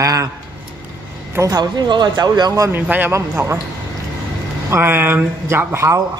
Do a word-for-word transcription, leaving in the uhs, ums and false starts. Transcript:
啊。同頭先嗰個走樣嗰個麵粉有乜唔同啊？誒，入口。